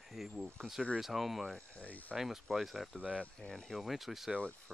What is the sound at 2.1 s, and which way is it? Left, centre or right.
Speech, centre.